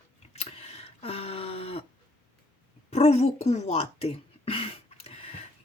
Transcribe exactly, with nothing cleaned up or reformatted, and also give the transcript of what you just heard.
А, провокувати.